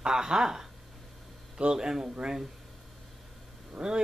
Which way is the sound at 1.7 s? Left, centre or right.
Right.